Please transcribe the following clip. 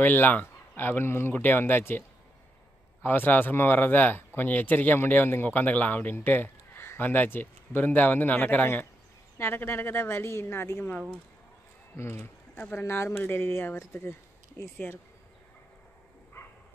போயிடலாம் அப்படின்னு முன்கூட்டியே வந்தாச்சு. அவசர அவசரமாக வர்றதை கொஞ்சம் எச்சரிக்கையாக முன்னாடியே வந்து இங்கே உட்காந்துக்கலாம் அப்படின்ட்டு வந்தாச்சு. பிருந்தா வந்து நடக்கிறாங்க. நடக்க நடக்க தான் வலி இன்னும் அதிகமாகும். அப்புறம் நார்மல் டெலிவரி ஆகிறதுக்கு ஈஸியாக இருக்கும்.